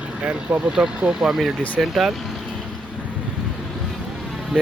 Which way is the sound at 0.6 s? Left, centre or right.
Centre.